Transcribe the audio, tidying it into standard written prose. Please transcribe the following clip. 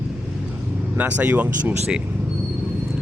Nasa iyo ang susi.